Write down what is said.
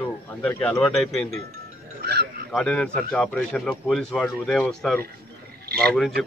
అందరికీ అలవాటైపోయింది. Cordon and search ఆపరేషన్లో పోలీసు వాళ్ళు ఉదయం వస్తారు, మా గురించి.